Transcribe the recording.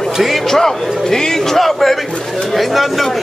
Team Trout. Team Trout, baby. Ain't nothing new.